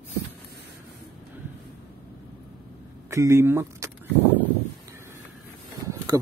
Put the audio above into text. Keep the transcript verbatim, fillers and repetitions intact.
Клімат.